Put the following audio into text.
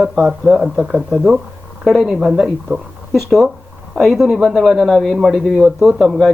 ಪಾತ್ರ ಅಂತಕ್ಕಂಥದ್ದು ಕಡೆ ನಿಬಂಧ ಇತ್ತು. ಇಷ್ಟು ಐದು ನಿಬಂಧಗಳನ್ನು ನಾವೇನು ಮಾಡಿದ್ದೀವಿ ಇವತ್ತು ತಮಗಾಗಿ.